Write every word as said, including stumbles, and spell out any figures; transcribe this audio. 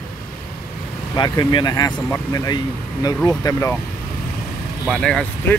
បាទឃើញមានអាហារសមុទ្រមានអីនៅរស់តែម្ដងបាទនេះហៅ street។